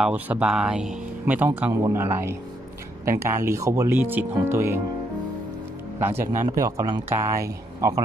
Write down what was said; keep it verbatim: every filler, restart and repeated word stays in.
สบายไม่ต้องกังวลอะไร เป็นการ recovery จิตของตัวเอง หลังจากนั้นไปออกกำลังกายออกกำลัง